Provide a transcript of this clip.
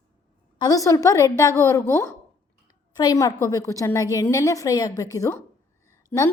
ಅದು ಸ್ವಲ್ಪ ರೆಡ್ ಆಗೋವರೆಗೂ ಫ್ರೈ ಮಾಡ್ಕೋಬೇಕು. ಚೆನ್ನಾಗಿ ಎಣ್ಣೆಯಲ್ಲೇ ಫ್ರೈ ಆಗಬೇಕಿದು. ನಂತರ.